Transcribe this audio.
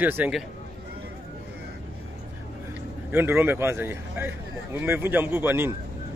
Hiyo senge. Hiyo ndorome kwanza hiyo. Umevunja mguu kwa nini?